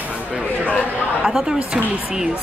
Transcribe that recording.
I thought there was too many C's.